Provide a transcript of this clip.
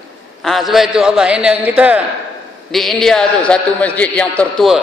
Sebab itu Allah hina kita. Di India tu satu masjid yang tertua.